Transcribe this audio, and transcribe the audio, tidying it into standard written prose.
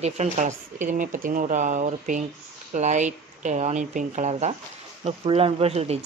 Different colours. இதுவுமே பார்த்திங்கன்னா ஒரு pink, light onion pink colour தான். Full and full.